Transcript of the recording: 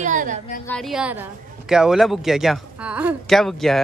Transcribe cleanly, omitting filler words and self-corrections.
आ रहा, मेरा गाड़ी आ रहा। क्या ओला बुक किया क्या? हाँ। क्या बुक किया है?